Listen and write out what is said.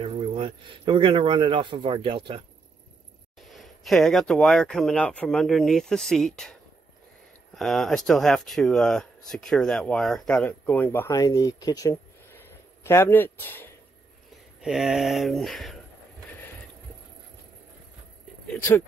Whatever we want. And we're going to run it off of our Delta. Okay, I got the wire coming out from underneath the seat. I still have to secure that wire. Got it going behind the kitchen cabinet. And it's hooked.